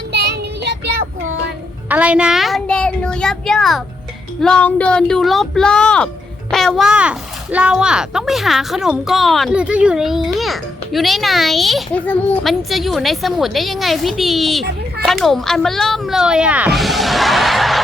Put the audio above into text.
แดงดูยับยับก่อน อะไรนะ เดินดูยับยับ ลองเดินดูรอบๆ แปลว่าเราอะต้องไปหาขนมก่อน หรือจะอยู่ในนี้อ่ะ อยู่ในไหน ในสมุด มันจะอยู่ในสมุดได้ยังไงพี่ดี ขนมอันมาเริ่มเลยอะ